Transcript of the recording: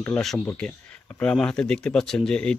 Controller সম্পর্কে। আপনারা আমার হাতে দেখতে পাচ্ছেন যে এই